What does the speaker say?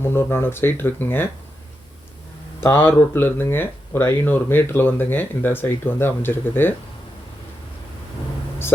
300-400 side இருக்குங்க. தார் ரோட்டில் இருந்துங்க ஒரு 500 மீட்டரில் வந்துங்க இந்த சைட்டு வந்து அமைஞ்சிருக்குது.